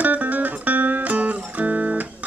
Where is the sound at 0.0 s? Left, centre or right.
Right.